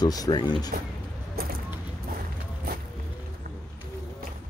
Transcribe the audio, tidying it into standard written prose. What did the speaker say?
So strange.